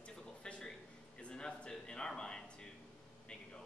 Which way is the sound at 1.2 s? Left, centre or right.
Centre.